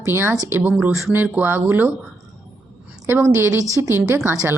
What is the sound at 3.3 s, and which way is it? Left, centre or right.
A woman's voice, right.